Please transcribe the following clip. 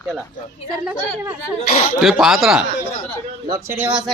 चला. सर, लक्ष ठेवा. ते पाहत राहा. लक्ष ठेवा.